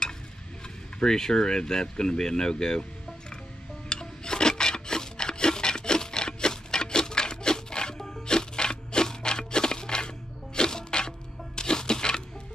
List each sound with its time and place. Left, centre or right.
0.9 s speech: centre
3.9 s rub: centre
8.0 s music: centre